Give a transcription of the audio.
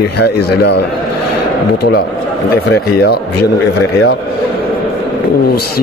حائز على البطولة الافريقية في جنوب افريقيا.